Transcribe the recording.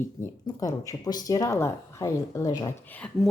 Ну, коротше, постирала, хай лежать.